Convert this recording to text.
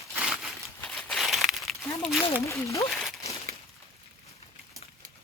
หาเบิ่งหมูมันอีกดู